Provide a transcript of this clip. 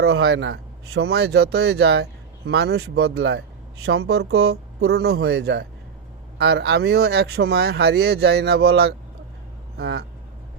হয় না। সময় যতই যায়, মানুষ বদলায়, সম্পর্ক পুরনো হয়ে যায়। আর আমিও এক সময় হারিয়ে যাই না বলা।